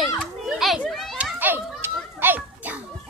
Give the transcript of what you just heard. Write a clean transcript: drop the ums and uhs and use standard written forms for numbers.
Hey, hey, hey.